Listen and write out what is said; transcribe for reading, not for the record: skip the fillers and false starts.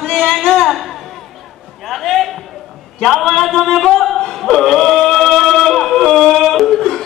है ना। क्या रे, क्या बोला तू मेरे को?